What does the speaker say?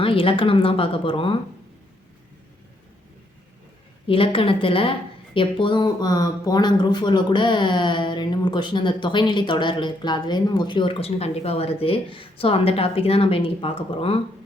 இலக்கணம் தான் பார்க்க போகிறோம். இலக்கணத்தில் எப்போதும் போன குரூப் 4ல் கூட 2-3 கொஷின் அந்த தொகைநிலை தொடரில் இருக்குல்ல, அதுலேருந்து மோஸ்ட்லி ஒரு கொஷின் கண்டிப்பாக வருது. ஸோ அந்த டாபிக் தான் நம்ம இன்றைக்கி பார்க்க போகிறோம்.